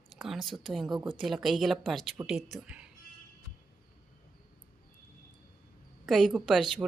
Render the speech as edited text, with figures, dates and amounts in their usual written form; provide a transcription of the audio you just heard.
ಕಾಣಿಸುತ್ತೋ ಹೆಂಗೋ ಗೊತ್ತಿಲ್ಲ, ಕೈಗೆಲ್ಲ ಪರ್ಚ್ಬಿಟ್ಟಿತ್ತು, ಕೈಗೂ.